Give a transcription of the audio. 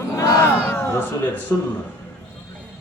রসুলের সুন্নাত।